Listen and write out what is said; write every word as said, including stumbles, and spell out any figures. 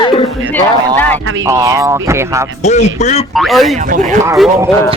อ๋อ อ๋อโอเคครับ โป้งปึ๊บ เอ้ย อ้าวโอ้